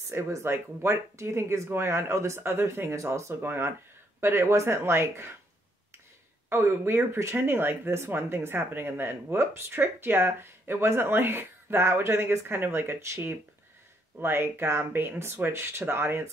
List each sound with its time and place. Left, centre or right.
0.3 s speech: right
3.4 s speech: right
6.5 s speech: right